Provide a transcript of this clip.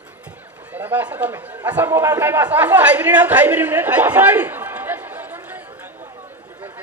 ବଡ଼ ଆସ ତମେ, ଆସ, ମୋ ପାଖରେ ଖାଇବ, ଆସ ଆସ। ଖାଇପାରିବିନି, ଆଉ ଖାଇପାରିବିନି, ଖାଇପାରିବିନି। ବସ ଏଇଠି।